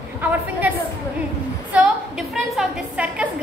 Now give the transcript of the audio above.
Our fingers. So difference of this circus.